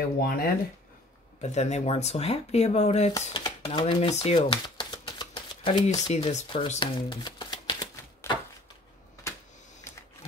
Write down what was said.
Wanted, but then they weren't so happy about it. Now they miss you. How do you see this person?